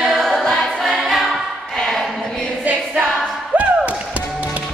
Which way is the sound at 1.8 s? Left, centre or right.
Centre.